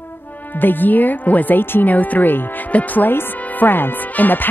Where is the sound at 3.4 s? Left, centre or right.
Left.